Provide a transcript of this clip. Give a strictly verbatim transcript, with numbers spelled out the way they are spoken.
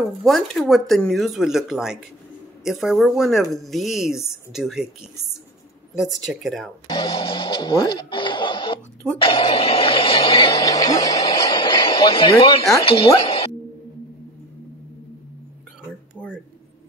I wonder what the news would look like if I were one of these doohickeys. Let's check it out. What? What? What? What? What? Cardboard.